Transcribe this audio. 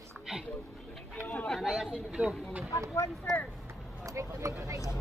One, sir.